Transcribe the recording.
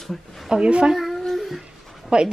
Oh, you're fine. Why?